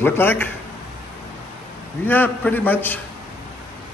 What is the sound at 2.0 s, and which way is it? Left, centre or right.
A man's voice, centre.